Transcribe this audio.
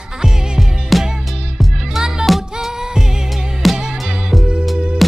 One more time.